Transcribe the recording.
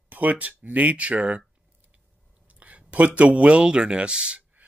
Put nature, put the wilderness